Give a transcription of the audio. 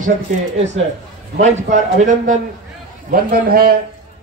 परिषद के इस मंच पर अभिनंदन वंदन है।